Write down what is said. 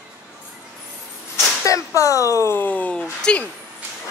Tempo 10.